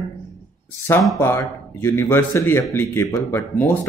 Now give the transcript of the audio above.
Some part universally applicable, but most